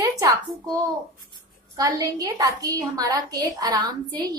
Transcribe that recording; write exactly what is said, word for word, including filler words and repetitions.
चाकू को कर लेंगे ताकि हमारा केक आराम से।